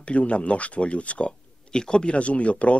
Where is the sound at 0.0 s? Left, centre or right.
Left.